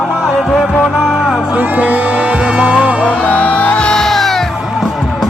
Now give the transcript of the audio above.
আমায় ভেবো না সুখের মোহনা।